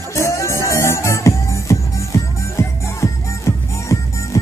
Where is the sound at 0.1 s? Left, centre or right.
Left.